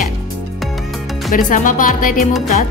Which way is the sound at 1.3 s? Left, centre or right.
Left.